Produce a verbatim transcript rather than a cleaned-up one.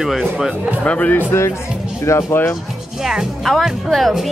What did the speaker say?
Anyways, but remember these things? You know how to play them? Yeah, I want blue.